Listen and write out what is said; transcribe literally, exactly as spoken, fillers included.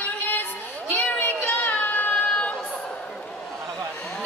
Your hands. Here he comes!